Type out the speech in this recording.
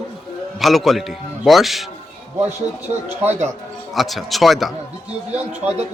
ভালো কোয়ালিটি। বয়স? বয়স হচ্ছে 6 দাঁত। আচ্ছা, 6 দাঁত। হ্যাঁ, দ্বিতীয় বিয়ান, 6 দাঁত।